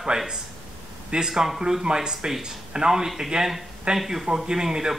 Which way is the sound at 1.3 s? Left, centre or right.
Centre.